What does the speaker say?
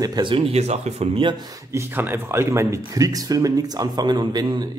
Eine persönliche Sache von mir. Ich kann einfach allgemein mit Kriegsfilmen nichts anfangen und wenn